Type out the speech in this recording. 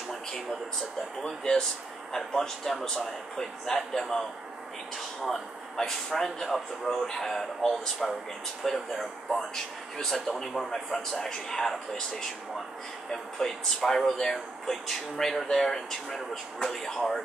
1 came with. It was like that blue disc, had a bunch of demos on it, and played that demo a ton. My friend up the road had all the Spyro games, played them there a bunch. He was like the only one of my friends that actually had a PlayStation 1. And we played Spyro there, and we played Tomb Raider there, and Tomb Raider was really hard.